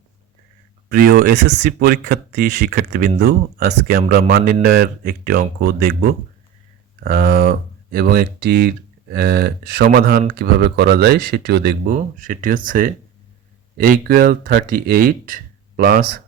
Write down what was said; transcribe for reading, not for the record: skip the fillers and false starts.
প্রিয় এসএসসি পরীক্ষার্থী শিক্ষার্থীবৃন্দু, আজকে আমরা মান নির্ণয়ের একটি অঙ্ক দেখব এবং একটি সমাধান কিভাবে করা যায় সেটিও দেখব। সেটি হচ্ছে equal 38 plus.